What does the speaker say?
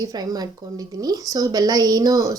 Fry ಮಾಡ್ಕೊಂಡಿದ್ದೀನಿ. So ಬೆಲ್ಲ ಏನು.